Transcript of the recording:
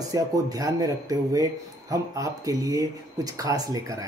समस्या को ध्यान में रखते हुए हम आपके लिए कुछ खास लेकर आए।